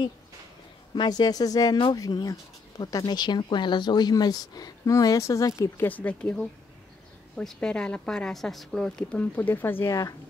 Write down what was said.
Mas essas é novinha. Vou estar mexendo com elas hoje, mas não essas aqui, porque essa daqui eu vou esperar ela parar essas flores aqui pra eu poder fazer a.